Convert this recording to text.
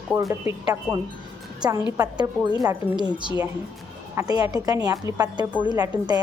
कोरडं पीठ टाकून चांगली पातळ पोळी लाटून घ्यायची आहे. आता या ठिकाणी आपली पातळ पोळी लाटून तयार.